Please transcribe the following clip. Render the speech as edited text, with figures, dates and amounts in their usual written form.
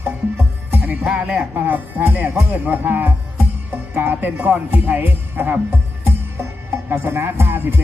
อันนี้ท่าแรกนะครับท่าแรกเขาเอิ่นว่าท่า กาเต้นก้อนขี้ไถนะครับ ลักษณะท่าสิเป็น